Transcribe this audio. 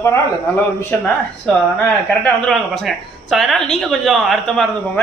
பரவாயில்ல, நல்ல ஒரு விஷயம் தான். ஸோ ஆனால் கரெக்டாக வந்துடுவாங்க பசங்க. ஸோ அதனால் நீங்கள் கொஞ்சம் அர்த்தமாக இருந்துக்கோங்க.